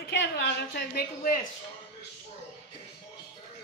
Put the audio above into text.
The candle out. I said, make a wish.